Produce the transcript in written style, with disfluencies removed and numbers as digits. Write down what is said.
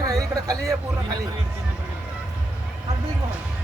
इकडे खाली आहे, पूर्ण खाली.